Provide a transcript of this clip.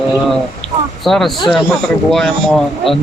Зараз ми перебуваємо.